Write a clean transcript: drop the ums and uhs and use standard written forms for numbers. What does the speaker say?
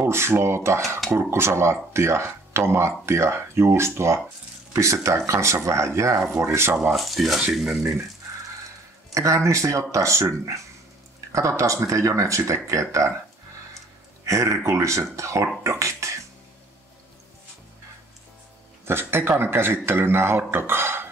Coleslawta, kurkkusalaattia, tomaattia, juustoa. Pistetään kanssa vähän jäävuorisalaattia sinne, niin eiköhän niistä jotain synny. Katsotaan, miten Jonetsi tekee tämän herkulliset hotdogit. Tässä ekana käsittelyn nämä hotdog.